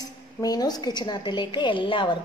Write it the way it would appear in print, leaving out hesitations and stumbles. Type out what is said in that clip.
Meenu's kitchen ആർട്ടിലേക്ക് എല്ലാവർക്കും.